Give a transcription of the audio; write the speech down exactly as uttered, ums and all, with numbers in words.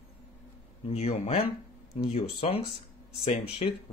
New man, new songs, same shit.